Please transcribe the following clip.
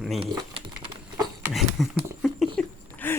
นี่